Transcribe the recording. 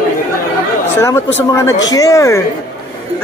Salamat po sa mga nag-share.